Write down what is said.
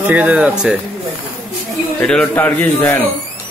থেকে যেতে যাচ্ছে। এটা হলো টার্কিশ ভ্যান।